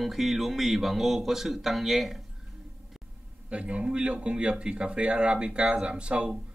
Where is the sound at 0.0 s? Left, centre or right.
Centre.